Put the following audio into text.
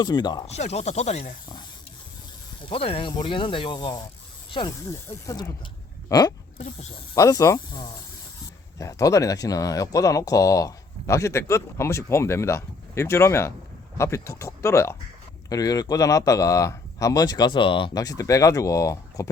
좋습니다. 씨알 좋다. 도다리네. 도다리네 모르겠는데 요거 씨알 있네. 어이, 터져붙다. 어? 터져붙어. 빠졌어? 어. 자, 도다리 낚시는 요 꽂아놓고 낚싯대 끝 한 번씩 보면 됩니다. 입질 오면 앞이 톡톡 떨어요. 그리고 이렇게 꽂아놨다가 한 번씩 가서 낚싯대 빼가지고.